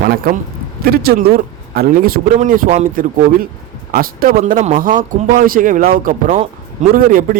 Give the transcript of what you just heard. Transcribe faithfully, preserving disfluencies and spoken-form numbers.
வணக்கம். திருச்செந்தூர் அருள்மிகு சுப்பிரமணிய சுவாமி திருக்கோவில் அஷ்டபந்தன மகா கும்பாபிஷேக விழாவுக்கு அப்புறம் முருகர் எப்படி